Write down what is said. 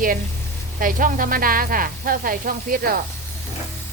เย็น ใส่ช่องธรรมดาค่ะ ถ้าใส่ช่องฟรีซก็